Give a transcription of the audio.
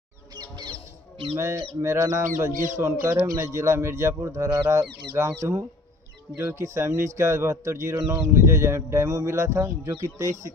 मेरा नाम रंजीत सोनकर है। मैं जिला मिर्ज़ापुर धरहरा गांव से हूँ, जो कि सैमनीज का 7209 मुझे डेमो मिला था, जो कि 23।